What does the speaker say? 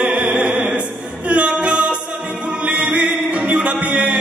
La casa, ningún living, ni una piedra.